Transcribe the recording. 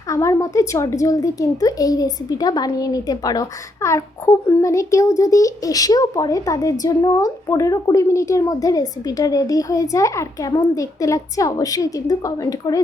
আমার মতে চটজলদি কিন্তু এই রেসিপিটা বানিয়ে নিতে পারো। আর খুব মানে কেউ যদি এসেও পড়ে তাদের জন্য 15-20 মিনিটের মধ্যে রেসিপিটা রেডি হয়ে যায়। আর কেমন দেখতে লাগছে অবশ্যই কিন্তু কমেন্ট করে।